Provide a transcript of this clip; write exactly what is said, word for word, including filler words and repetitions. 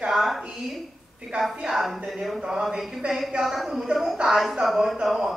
E ficar afiada, entendeu? Então ela vem que vem, porque ela tá com muita vontade, tá bom? Então, ó.